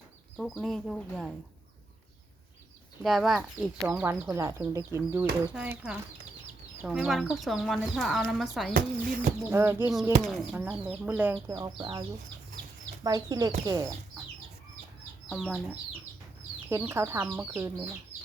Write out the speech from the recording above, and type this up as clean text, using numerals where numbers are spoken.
ลูกนี่ลูกใหญ่ยายว่าอีก2 วันพอละถึงได้กินยุยเออ ใช่ค่ะ สอง ไม่วันก็2 วันเลยถ้าเอาน้ำมาใส่ยิ่งบิ่มบุ่ม เออยิ่งอันนั้นเลยมื้อแรงจะออกไปเอาอยู่ใบขี้เหล็กแก่เอามาเนี่ยเห็นเขาทำเมื่อคืนนี้นะ